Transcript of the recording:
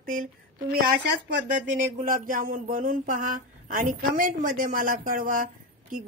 तुम्ही अशाच पद्धतीने गुलाबजामुन बनवून पहा आणि कमेंटमध्ये मला कळवा की.